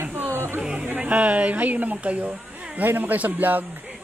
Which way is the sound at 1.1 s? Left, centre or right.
Right.